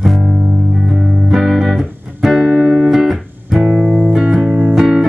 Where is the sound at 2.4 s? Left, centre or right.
Centre.